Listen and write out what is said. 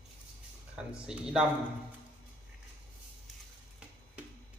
คันสีดำ